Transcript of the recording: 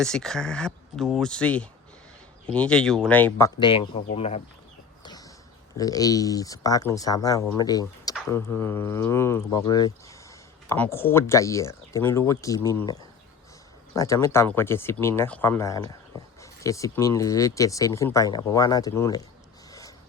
สิครับ ดูสิ ทีนี้จะอยู่ในบักแดงของผมนะครับ หรือไอ้สปาร์ค135ผมนั่นเอง อือหือบอกเลย ปั๊มโคตรใหญ่อะแต่ไม่รู้ว่ากี่มิลน่ะ น่าจะไม่ต่ำกว่า70มิลนะ ความหนานะ70มิลหรือ7เซนขึ้นไปนะผมว่าน่าจะนู่นแหละ